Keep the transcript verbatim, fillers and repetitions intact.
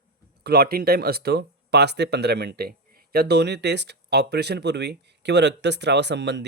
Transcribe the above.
Clotting time असतो पाच ते पंधरा मिनिटे. या दोन्ही टेस्ट ऑपरेशनपूर्वी किंवा रक्तस्रावासंबंधी.